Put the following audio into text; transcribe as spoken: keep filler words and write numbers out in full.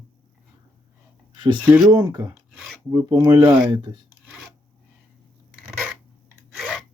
Шестеренка, ви помиляєтесь.